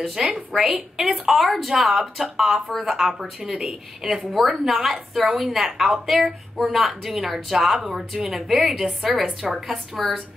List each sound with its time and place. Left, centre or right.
0.3 s a woman's voice: centre
3.4 s speech: centre
4.3 s a woman's voice: centre